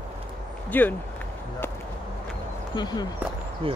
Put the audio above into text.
June. Yeah.